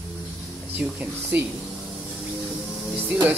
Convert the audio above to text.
As you can see, it's still a